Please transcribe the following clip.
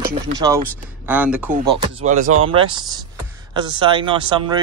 Controls and the cool box as well as armrests. As I say, nice sunroof.